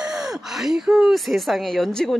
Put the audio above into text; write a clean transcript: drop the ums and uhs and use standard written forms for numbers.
아이고 세상에 연지곤.